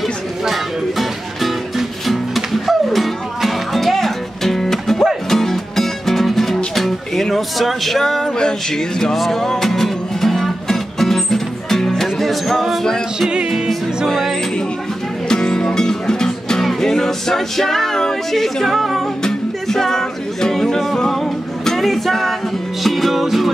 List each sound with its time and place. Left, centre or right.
0.5 s music: centre
8.0 s music: centre
14.0 s music: centre
15.2 s music: centre
19.2 s music: centre